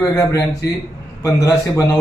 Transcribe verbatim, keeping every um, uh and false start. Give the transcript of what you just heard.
वेगवेगळ्या ब्रँडची पंधराशे बनावट.